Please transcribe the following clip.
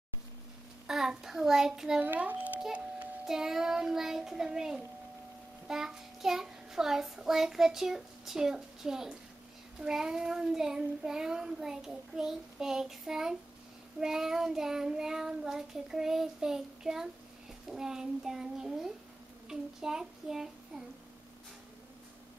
Up like the rocket, down like the rain, back and forth like the choo-choo train. Round and round like a great big sun, round and round like a great big drum. Land on your knee and check your thumb.